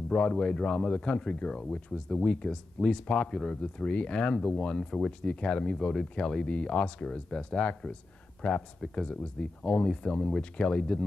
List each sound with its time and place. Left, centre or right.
0.1 s speech: left
8.4 s speech: left